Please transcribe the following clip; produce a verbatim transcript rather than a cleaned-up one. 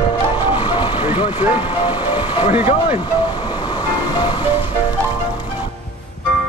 Where are you going, Tim? Where are you going?